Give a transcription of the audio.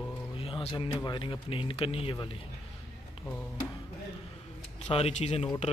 यहाँ से हमने वायरिंग अपनी इन करनी है ये वाली। तो सारी चीज़ें नोट।